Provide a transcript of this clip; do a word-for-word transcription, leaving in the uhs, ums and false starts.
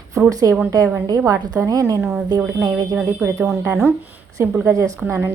Fruits ఏవి ఉంటాయి అవండి, వాటితోనే నేను దేవుడికి నైవేద్యం అది పెడుతూ ఉంటాను. సింపుల్గా చేసుకున్నానండి.